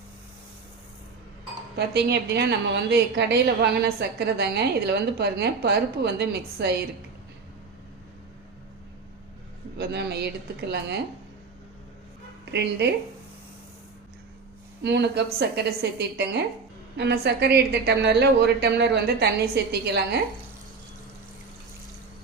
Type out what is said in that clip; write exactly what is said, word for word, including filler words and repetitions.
பார்த்தீங்க அப்படின்னா நம்ம வந்து கடையில் வாங்கின சர்க்கரை தாங்க. இதில் வந்து பாருங்கள், பருப்பு வந்து மிக்ஸ் ஆகிருக்கு. இப்போ வந்து நம்ம எடுத்துக்கலாங்க. ரெண்டு மூணு கப் சர்க்கரை சேர்த்திட்டேங்க. நம்ம சர்க்கரை எடுத்த டம்ளரில் ஒரு டம்ளர் வந்து தண்ணி சேர்த்திக்கலாங்க.